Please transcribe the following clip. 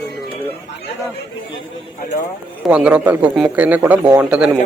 100 రూపాయలకి ఒక ముక్క అయినా కూడా బాగుంటుందండి.